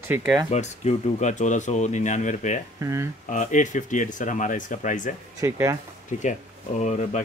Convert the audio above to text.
ठीक है। Buds Q2 का 1499 रुपये है। 858 सर हमारा इसका प्राइस है। ठीक है। ठीक है। और बाकी।